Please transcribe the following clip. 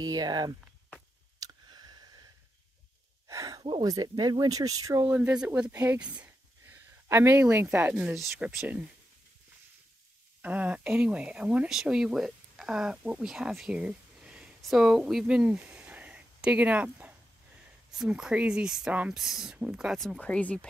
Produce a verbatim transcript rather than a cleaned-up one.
Uh, what was it? Midwinter Stroll and Visit with the Pigs. I may link that in the description. Uh, anyway, I want to show you what, uh, what we have here. So we've been digging up some crazy stumps. We've got some crazy